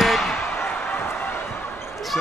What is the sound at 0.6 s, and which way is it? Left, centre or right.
Basketball bounce, left.